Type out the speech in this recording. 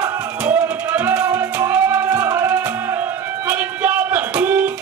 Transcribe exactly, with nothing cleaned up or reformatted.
कौन करे और कौन हरे। कर क्या।